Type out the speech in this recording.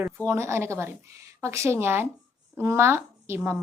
Phone അങ്ങനെയൊക്കെ പറയും. പക്ഷേ ഞാൻ ഉമ്മ, ഇമ്മമ്മ.